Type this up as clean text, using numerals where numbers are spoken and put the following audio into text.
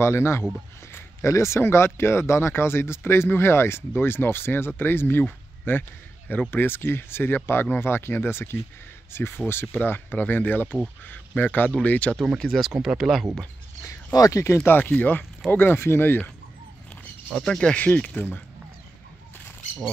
Valendo arroba. Ela ia ser um gado que ia dar na casa aí dos R$ 3.000, 2.900 a 3.000, né? Era o preço que seria pago numa vaquinha dessa aqui, se fosse para vender ela pro mercado do leite, a turma quisesse comprar pela arroba. Ó aqui quem tá aqui, ó. Ó o granfino aí, ó. Ó o tanque é chique, turma. Ó.